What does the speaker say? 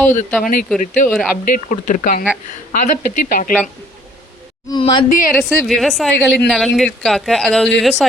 தவணை குறித்து ஒரு அப்டேட் கொடுத்துருக்காங்க. அதை பற்றி பார்க்கலாம். மத்திய அரசு விவசாயிகளின் நலன்களுக்காக, அதாவது விவசாய